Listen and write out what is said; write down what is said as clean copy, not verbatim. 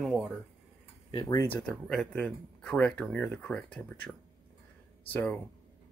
Water, it reads at the correct or near the correct temperature. So.